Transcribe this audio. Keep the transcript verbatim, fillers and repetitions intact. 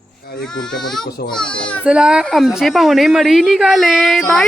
एक गुंठ्यामध्ये कसं व्हायचं? चला, आमचे पाहुणे मढी निघाले. बाय.